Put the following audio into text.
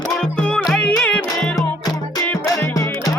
గుర్తులయ్యి మీరు పుట్టి పెరిగిన.